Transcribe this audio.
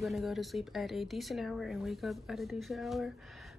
Gonna go to sleep at a decent hour and wake up at a decent hour.